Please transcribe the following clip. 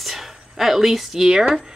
At least year.